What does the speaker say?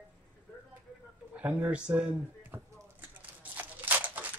Henderson.